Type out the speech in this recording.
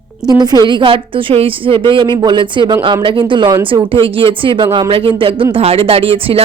কিন্তু ফেরিঘাট তো সেই হিসেবেই আমি বলেছি। এবং আমরা কিন্তু লঞ্চে উঠে গিয়েছি এবং আমরা কিন্তু একদম ধারে দাঁড়িয়েছিলাম।